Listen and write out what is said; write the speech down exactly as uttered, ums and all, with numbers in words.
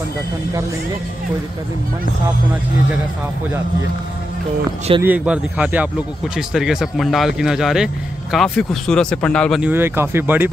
दर्शन कर लेंगे, कोई दिक्कत नहीं, मन साफ होना चाहिए, जगह साफ हो जाती है। तो चलिए एक बार दिखाते हैं आप लोगों को कुछ इस तरीके से पंडाल की नज़ारे। काफ़ी खूबसूरत से पंडाल बनी हुई है, काफ़ी बड़ी।